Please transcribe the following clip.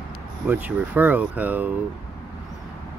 With your referral code.